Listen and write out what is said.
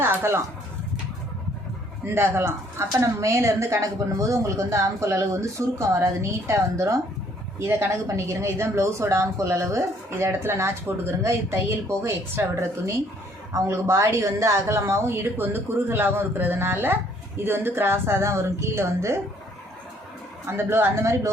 அகலம், இந்த அகலம். அப்போ நம்ம மேலேருந்து கணக்கு பண்ணும்போது உங்களுக்கு வந்து ஆம்கோல் அளவு வந்து சுருக்கம் வராது, நீட்டாக வந்துடும். இதை கணக்கு பண்ணிக்கிறங்க. இதுதான் ப்ளவுஸோட ஆம்கோல் அளவு. இதை இடத்துல நாச் போட்டுக்கிறோங்க. இது தையல் போக எக்ஸ்ட்ரா விடுற துணி. அவங்களுக்கு பாடி வந்து அகலமாகவும் இடுப்பு வந்து குறுகலாகவும் இருக்கிறதுனால இது வந்து கிராஸாக தான் வரும். கீழே வந்து அந்த மாதிரி.